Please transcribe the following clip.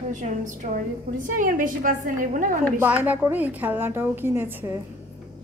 Strawberry করেছি আমি, আর বেশি পাস্তা নেবো না, খুব বায়না করে এই খেলনাটাও কিনেছে।